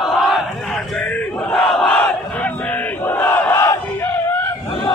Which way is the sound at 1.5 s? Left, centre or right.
Centre.